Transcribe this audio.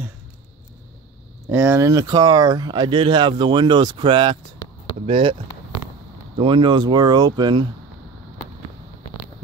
And in the car, I did have the windows cracked a bit. The windows were open.